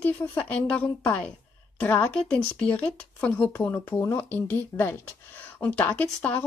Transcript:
Veränderung bei. Trage den Spirit von Ho'oponopono in die Welt. Und da geht's darum,